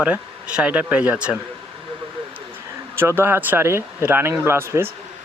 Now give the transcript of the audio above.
শাড়িটা পেয়ে যাচ্ছেন। 14 হাত শাড়ি, running blouse piece.